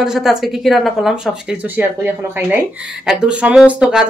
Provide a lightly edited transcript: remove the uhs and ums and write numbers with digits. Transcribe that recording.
তোমাদের সাথে আজকে কি কি রান্না করলাম সব কিছু শেয়ার করি, এখনো খাই নাই। একদম সমস্ত কাজ।